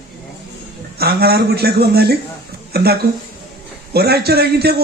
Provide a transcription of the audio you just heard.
ആങ്ങളാർ വീട്ടിലേക്ക് വന്നാല് എന്താക്കും? ഒരാഴ്ച കഴിഞ്ഞിട്ടേ.